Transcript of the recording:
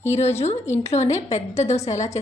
ఈరోజు ఇంట్లోనే పెద్ద దోశ ఎలా